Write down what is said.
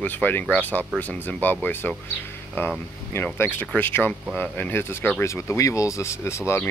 Was fighting grasshoppers in Zimbabwe. So, you know, thanks to Chris Trump and his discoveries with the weevils, this allowed me